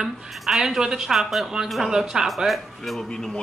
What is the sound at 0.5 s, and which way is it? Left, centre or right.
A woman's voice, centre.